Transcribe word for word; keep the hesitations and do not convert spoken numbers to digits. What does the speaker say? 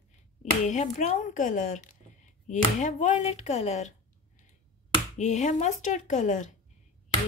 ये है brown colour, ये है वॉयलेट कलर, ये है मस्टर्ड कलर।